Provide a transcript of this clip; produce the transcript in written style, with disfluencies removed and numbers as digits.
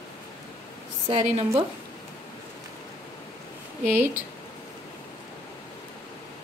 Saree number 8.